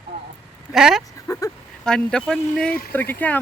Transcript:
എന്റെ പൊന്നെ, ഇത്രയ്ക്ക്.